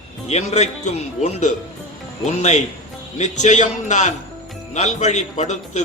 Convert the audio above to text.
என்றைக்கும் உண்டு. உன்னை நிச்சயம் நான் நல்வழிப்படுத்துவேன்.